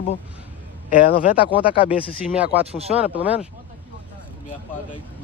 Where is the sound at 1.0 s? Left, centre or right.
Left.